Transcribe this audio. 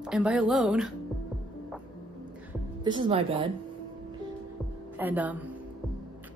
And by alone, this is my bed. And